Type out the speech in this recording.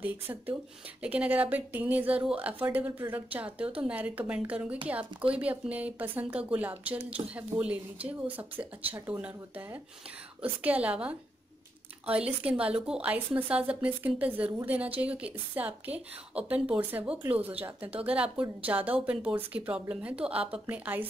देख सकते हो। लेकिन अगर आप एक टीनेजर हो, अफोर्डेबल प्रोडक्ट चाहते हो, तो मैं रिकमेंड करूँगी कि आप कोई भी अपने पसंद का गुलाब जल जो है वो ले लीजिए, वो सबसे अच्छा टोनर होता है। उसके अलावा ऑयली स्किन वालों को आइस मसाज अपने स्किन पर ज़रूर देना चाहिए, क्योंकि इससे आपके ओपन पोर्स है वो क्लोज हो जाते हैं। तो अगर आपको ज़्यादा ओपन पोर्स की प्रॉब्लम है तो आप अपने आइस